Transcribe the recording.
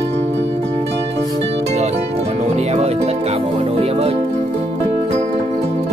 Rồi, bỏ vào nồi đi em ơi, tất cả bỏ vào nồi đi em ơi.